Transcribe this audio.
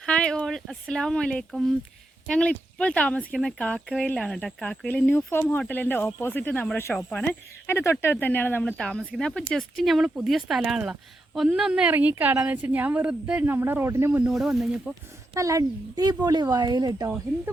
Hi all, അസ്സലാമു അലൈക്കും. ഞങ്ങളിപ്പോൾ താമസിക്കുന്ന കാക്കവയിലാണ് കേട്ടോ. കാക്കവയിൽ ന്യൂ ഫോം ഹോട്ടലിന്റെ ഓപ്പോസിറ്റ് നമ്മുടെ ഷോപ്പാണ്. അതിന്റെ തൊട്ടടുത്ത് തന്നെയാണ് നമ്മൾ താമസിക്കുന്നത്. അപ്പോൾ ജസ്റ്റ് നമ്മൾ പുതിയ സ്ഥലമാണല്ലോ, ഒന്നൊന്ന് ഇറങ്ങി കാണാമെന്ന് വെച്ചാൽ ഞാൻ വെറുതെ നമ്മുടെ റോഡിന് മുന്നോട്ട് വന്നു കഴിഞ്ഞപ്പോൾ നല്ല അടിപൊളി വയൽ കേട്ടോ. എന്ത്